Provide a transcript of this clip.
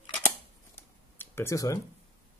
Precioso, ¿eh?